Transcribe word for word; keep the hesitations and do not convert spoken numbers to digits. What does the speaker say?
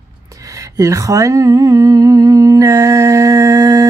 الخناس.